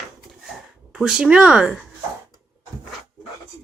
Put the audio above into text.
보시면.